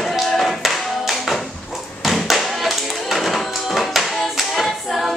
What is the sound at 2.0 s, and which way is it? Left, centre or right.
Music, centre.